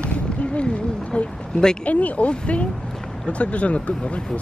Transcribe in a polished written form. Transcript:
Even like any old thing? Looks like there's another cool.